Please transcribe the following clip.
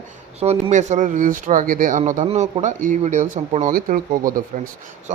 So ನಿಮ್ಮ ಹೆಸರು register ಆಗಿದೆ ಅನ್ನೋದನ್ನು ಕೂಡ ಈ ವಿಡಿಯೋದಲ್ಲಿ ಸಂಪೂರ್ಣವಾಗಿ ತಿಳ್ಕೊಬೋದು ಫ್ರೆಂಡ್ಸ್. ಸೊ.